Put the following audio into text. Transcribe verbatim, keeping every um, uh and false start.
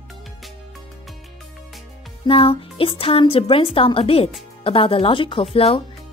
Now, it's time to brainstorm a bit about the logical flow.